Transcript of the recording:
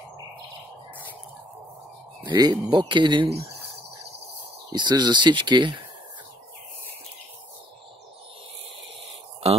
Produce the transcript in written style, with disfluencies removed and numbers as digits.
И Бог е един и същ за всички.